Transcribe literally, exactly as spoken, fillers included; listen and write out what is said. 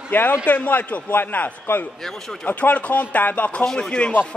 Yeah, I'm doing my job right now, so go. Yeah, what's your job? I'm trying to calm down, but I can't with you in my